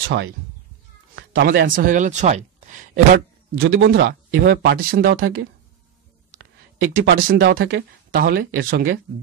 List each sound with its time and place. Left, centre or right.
1.1 s speech: right
3.5 s speech: right
7.0 s speech: right